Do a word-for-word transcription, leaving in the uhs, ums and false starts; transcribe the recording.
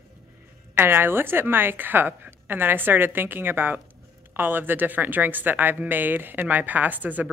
And I looked at my cup and then I started thinking about all of the different drinks that I've made in my past as a